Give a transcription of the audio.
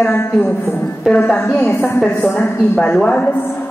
Gran triunfo, pero también esas personas invaluables.